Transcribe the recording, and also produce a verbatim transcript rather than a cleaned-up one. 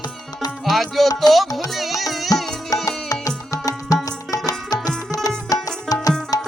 আজও তো ভুলিনি।